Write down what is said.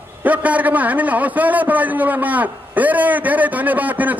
यो कार्यक्रममा हामीले हौसला बढाइदिनुमा धेरै धेरै धन्यवाद दिन।